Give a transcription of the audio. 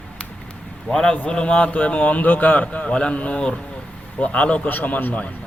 ওয়ালা যুলুমাত, এবং অন্ধকার, ওয়ালান নূর, ও আলোকও সমান নয়।